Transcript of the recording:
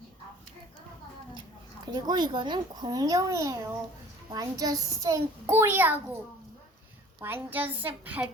그리고 이거는 공룡이에요. 완전 센 꼬리하고 완전 센 발.